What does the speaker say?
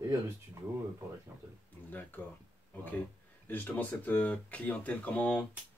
Et il y a le studio pour la clientèle. D'accord. Ok. Voilà. Et justement, cette clientèle, comment.